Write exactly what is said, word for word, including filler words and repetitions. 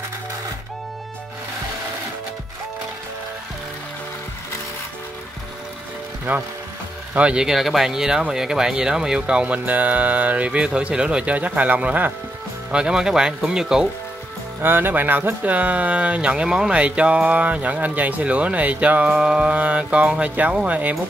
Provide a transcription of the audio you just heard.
Rồi. Thôi vậy là các bạn gì đó mà các bạn gì đó mà yêu cầu mình uh, review thử xe lửa đồ chơi chắc hài lòng rồi ha. Rồi cảm ơn các bạn cũng như cũ. À, nếu bạn nào thích uh, nhận cái món này cho nhận anh chàng xe lửa này cho con hay cháu hay em út.